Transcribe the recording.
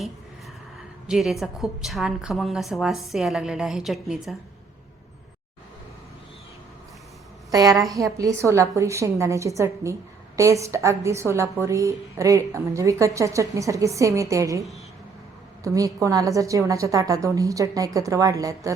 जिरेचा खूप छान खमंग असा वास यायला लागलेला आहे चटणीचा. तयार आहे आपली सोलापुरी शेंगदाण्याची चटणी. टेस्ट अगदी सोलापुरी म्हणजे विकतच्या चटणीसारखी सेम येते याची. तुम्ही कोणाला जर जेवणाच्या ताटात दोन्ही चटण्या एकत्र वाढल्या तर.